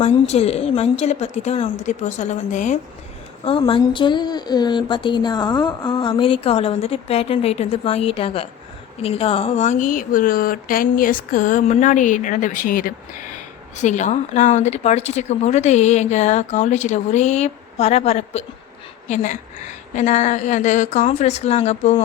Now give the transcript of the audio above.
மஞ்சளை பற்றி தான் நான் வந்துட்டு இப்போ சொல்ல வந்தேன். மஞ்சள் பார்த்திங்கன்னா அமெரிக்காவில் வந்துட்டு பேட்டன் ரைட் வந்து வாங்கிட்டாங்க இல்லைங்களா? வாங்கி ஒரு 10 இயர்ஸ்க்கு முன்னாடி நடந்த விஷயம் இது, சரிங்களா? நான் வந்துட்டு படிச்சுட்டு இருக்கும் பொழுது எங்கள் காலேஜில் ஒரே பரபரப்பு. என்ன ஏன்னா அந்த கான்ஃபரன்ஸ்க்கெலாம் அங்கே போவோம்.